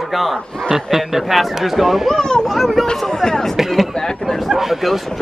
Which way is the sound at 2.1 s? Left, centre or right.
Left.